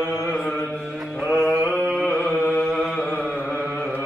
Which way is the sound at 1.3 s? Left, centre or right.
Centre.